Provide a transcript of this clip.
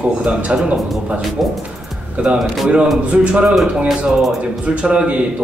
그 다음에 자존감도 높아지고, 그 다음에 또 이런 무술 철학을 통해서 이제 무술 철학이 또.